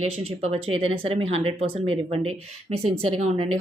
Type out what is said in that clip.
Relationship అవ్వచ్చు, ఏదైనా సరే మీ 100% మీరు ఇవ్వండి. మీ సిన్సియర్గా ఉండండి.